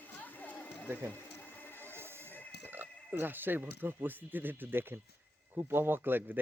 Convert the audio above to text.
দেখেন রাজশাহীর বর্তমান পরিস্থিতিটা একটু দেখেন, খুব অবাক লাগবে।